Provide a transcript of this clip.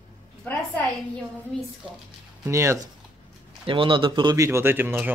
Бросаем его в миску. Нет. Его надо порубить вот этим ножом.